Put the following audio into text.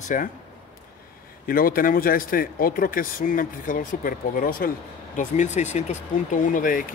Y luego tenemos ya este otro que es un amplificador súper poderoso, el 2600.1DX.